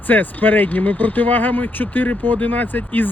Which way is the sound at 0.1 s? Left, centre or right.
Left.